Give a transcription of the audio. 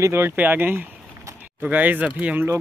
Road पे आ गए हैं। तो गाइज़ अभी हम लोग।